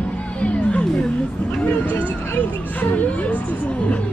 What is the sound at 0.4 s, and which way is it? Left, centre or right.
Chatter, left.